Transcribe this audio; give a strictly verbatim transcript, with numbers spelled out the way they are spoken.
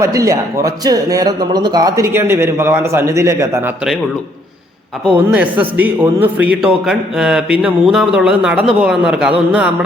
പറ്റില്ല. കുറച്ച് നേരം നമ്മളൊന്ന് കാത്തിരിക്കേണ്ടി വരും ഭഗവാന്റെ സന്നിധിയിലേക്ക് എത്താൻ, അത്രയേ ഉള്ളൂ. അപ്പോൾ ഒന്ന് S S D, ഒന്ന് ഫ്രീ ടോക്കൺ, പിന്നെ മൂന്നാമതുള്ളത് നടന്നു പോകാവുന്നവർക്ക്. അതൊന്ന് നമ്മുടെ.